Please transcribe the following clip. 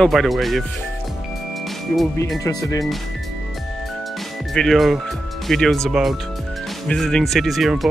Oh, by the way, if you will be interested in videos about visiting cities here in